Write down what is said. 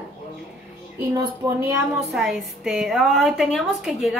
Y nos poníamos a ay, teníamos que llegar.